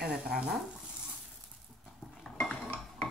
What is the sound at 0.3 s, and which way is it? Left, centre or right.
Speech, centre.